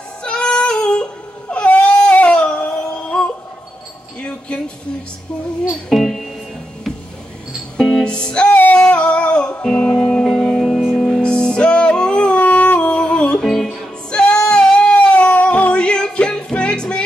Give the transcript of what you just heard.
So, oh, you can fix me. So you can fix me.